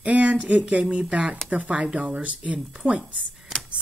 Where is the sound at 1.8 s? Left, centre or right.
Right.